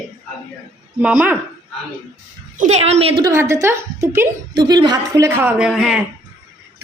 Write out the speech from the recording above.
মামা দে আমার মেয়ে দুটো ভাত দে তো, দুপিল দুপিল ভাত খুলে খাওয়াবে। হ্যাঁ।